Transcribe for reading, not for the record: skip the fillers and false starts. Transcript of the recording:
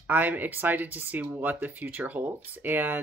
I'm excited to see what the future holds, and